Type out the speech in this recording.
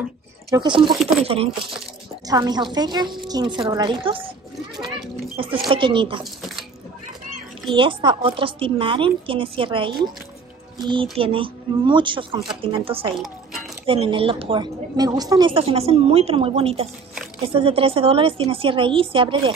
Creo que es un poquito diferente. Tommy Hilfiger, 15 dolaritos. Esta es pequeñita. Y esta otra Steve Madden tiene cierre ahí y tiene muchos compartimentos ahí. De Nenel Lepore. Me gustan estas, se me hacen muy pero muy bonitas. Esta es de 13 dólares, tiene cierre ahí, se abre de